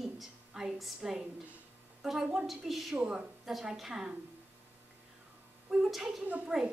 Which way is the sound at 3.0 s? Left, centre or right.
Centre.